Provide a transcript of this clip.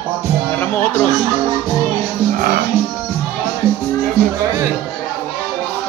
Agarramos otro.